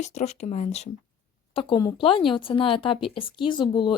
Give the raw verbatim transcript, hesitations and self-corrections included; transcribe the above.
Трошки меншим. В такому плані оце на етапі ескізу було.